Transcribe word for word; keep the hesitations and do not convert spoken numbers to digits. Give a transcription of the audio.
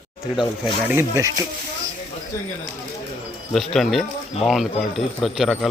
Three double five బ్యాడ్కి best best అండి, బాగుంది quality. ఇప్పుడు వచ్చే రకాలు.